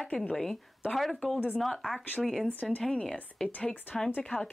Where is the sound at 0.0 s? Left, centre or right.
Left.